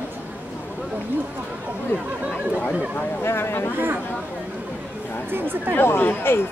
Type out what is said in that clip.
我还没拍啊。这样是哇，哎。